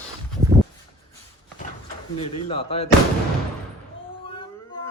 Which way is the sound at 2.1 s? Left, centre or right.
Centre.